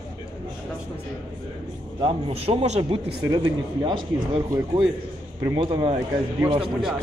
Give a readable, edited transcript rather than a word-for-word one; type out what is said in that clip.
Там що це? Там, ну що може бути всередині пляшки, зверху якої примотана якась біла штучка?